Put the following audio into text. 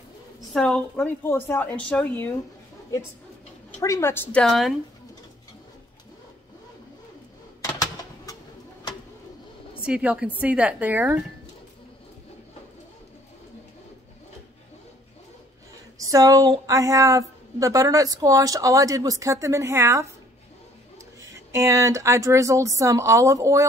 So let me pull this out and show you. It's pretty much done. See if y'all can see that there. So I have the butternut squash. All I did was cut them in half, and I drizzled some olive oil.